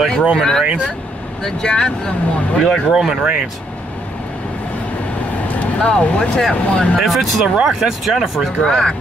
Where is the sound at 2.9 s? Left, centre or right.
Centre.